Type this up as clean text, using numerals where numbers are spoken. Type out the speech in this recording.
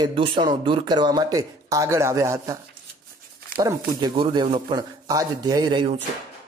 દૂષણો દૂર કરવા માટે આગળ આવ્યા હતા. પરમ પૂજ્ય ગુરુદેવનો પણ આ જ ધ્યેય રહ્યું છે.